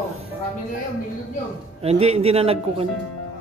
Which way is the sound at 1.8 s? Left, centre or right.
Centre.